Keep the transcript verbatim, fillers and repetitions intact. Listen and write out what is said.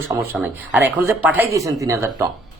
সমস্যা নাই। আর এখন যে পাঠাই দিয়েছেন তিন হাজার টন।